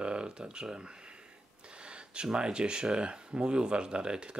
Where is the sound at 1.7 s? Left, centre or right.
Right.